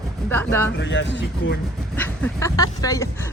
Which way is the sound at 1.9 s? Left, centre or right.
Centre.